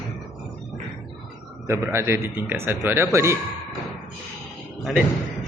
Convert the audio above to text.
Kita berada di tingkat 1. Ada apa, dik? Adik?